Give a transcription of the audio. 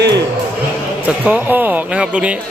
สกอร์ออกนะครับลูกนี้